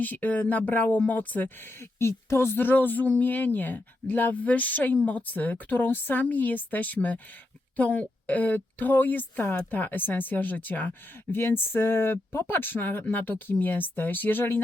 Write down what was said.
Nabrało mocy i to zrozumienie dla wyższej mocy, którą sami jesteśmy, to jest ta esencja życia. Więc popatrz na to, kim jesteś. Jeżeli